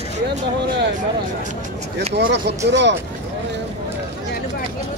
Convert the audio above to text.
ये तुम्हारा 70।